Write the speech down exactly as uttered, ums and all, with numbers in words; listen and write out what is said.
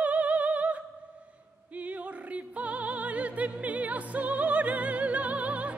Io rival di mia sorella.